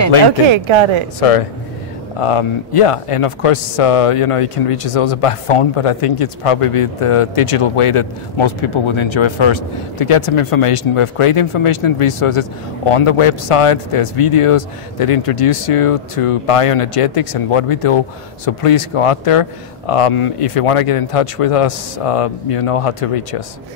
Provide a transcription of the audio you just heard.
LinkedIn. Okay, got it. Sorry. Yeah, and of course, you know, you can reach us also by phone, but I think it's probably the digital way that most people would enjoy first to get some information. We have great information and resources on the website. There's videos that introduce you to bioenergetics and what we do. So please go out there. If you want to get in touch with us, you know how to reach us.